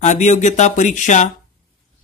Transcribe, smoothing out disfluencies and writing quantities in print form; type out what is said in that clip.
अभियोग्यता परीक्षा.